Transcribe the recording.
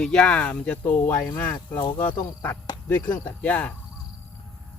หญ้ามันจะโตไวมาก เราก็ต้องตัดด้วยเครื่องตัดหญ้า